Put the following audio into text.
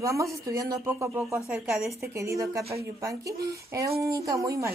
Vamos estudiando poco a poco acerca de este querido Cápac Yupanqui. Era un inca muy